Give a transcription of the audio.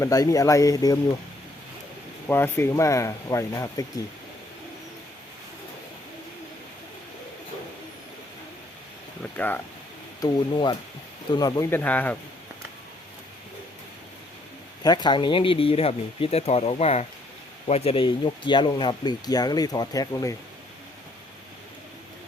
บันไดมีอะไรเดิมอยู่ ว่าซื้อมาไว้นะครับตะกี้ แล้วก็ ตู้นวดตู้นวดบ่มีปัญหาครับ แท็กขางนี้ยังดีๆอยู่เลยครับนี่พี่แต่ถอดออกมา ว่าจะได้ยกเกียร์ลงนะครับหรือเกียร์ก็เลยถอดแท็กลงเลย